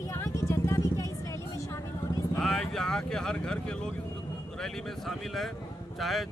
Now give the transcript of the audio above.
यहाँ की जनता भी क्या इस रैली में शामिल हो रही है? हाँ, यहाँ के हर घर के लोग इस रैली में शामिल हैं, चाहे।